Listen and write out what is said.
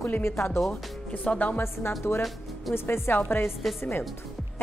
Limitador, que só dá uma assinatura um especial para esse tecimento.